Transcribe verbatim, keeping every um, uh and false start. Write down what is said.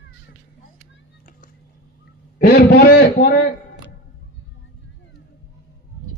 এরপরে।